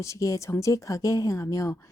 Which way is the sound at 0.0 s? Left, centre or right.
Left.